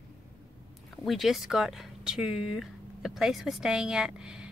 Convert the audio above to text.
We just got to the place we're staying at.